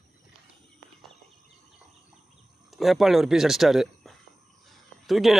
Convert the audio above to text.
நேபாளி ஒரு பீஸ் அடிச்சிட்டாரு. தூக்கி.